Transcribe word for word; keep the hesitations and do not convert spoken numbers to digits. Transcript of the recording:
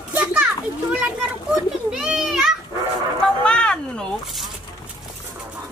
Ya kak, iculan karo kucing deh ya. Emang manuk.